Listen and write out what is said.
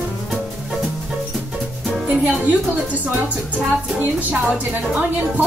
Inhaled eucalyptus oil, took tabs of Yin Chow, did an onion.